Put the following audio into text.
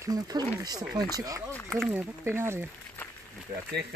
Yaparım da işte Ponçik durmuyor, bak beni arıyor.